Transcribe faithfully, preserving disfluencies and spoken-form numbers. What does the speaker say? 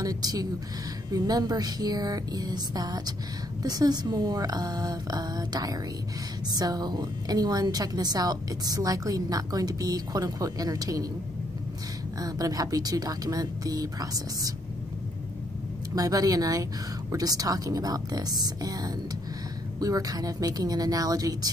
Wanted to remember here is that this is more of a diary. So anyone checking this out, it's likely not going to be quote unquote entertaining, uh, but I'm happy to document the process. My buddy and I were just talking about this, and we were kind of making an analogy to